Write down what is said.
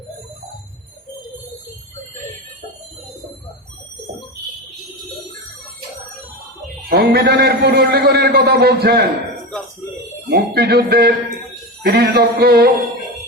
সংবিধানের পুনর্লিখনের কথা বলছেন, মুক্তিযুদ্ধের 30 লক্ষ।